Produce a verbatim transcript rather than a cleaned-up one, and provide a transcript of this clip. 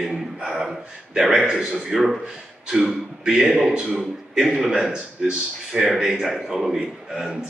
Um, directives of Europe to be able to implement this fair data economy and.